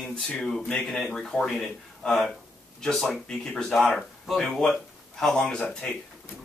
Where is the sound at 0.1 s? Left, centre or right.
Centre.